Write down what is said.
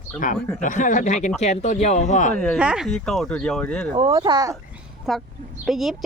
ครับ เราจะให้กันแคนต้นเดียวอะพ่อ ก็เลย 49ตัวเดียวเนี่ย โอ้ถ้าไปหยิบ